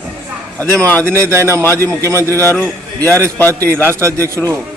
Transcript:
అదే మా అధినేత అయిన మాజీ ముఖ్యమంత్రి గారు, బీఆర్ఎస్ పార్టీ రాష్ట్ర అధ్యక్షుడు.